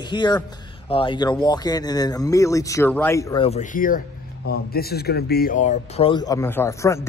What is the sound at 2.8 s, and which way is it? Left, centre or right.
Speech, left.